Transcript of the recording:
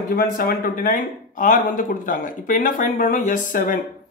Given 729, R வந்து கொடுத்துட்டாங்க. இப்போ என்ன ஃபைண்ட் பண்ணணும்? S7.